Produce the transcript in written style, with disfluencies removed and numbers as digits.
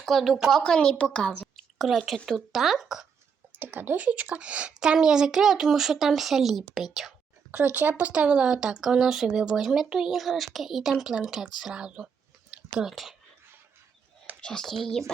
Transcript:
Кладу кокон і покажу. Коротше, тут так. Така дощечка. Там я закрила, тому що там все ліпить. Коротше, я поставила отак. Вона собі возьме ту іграшки, і там планшет сразу. Коротше, зараз я її.